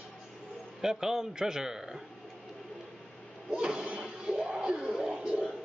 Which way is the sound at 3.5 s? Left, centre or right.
Right.